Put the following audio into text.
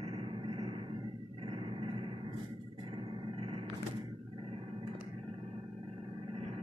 (no speech)